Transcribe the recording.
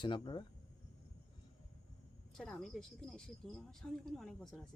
আপনারা? স্যার, আমি বেশি দিন এসে নিয়ে, আমার স্বামী এখানে অনেক বছর আছে।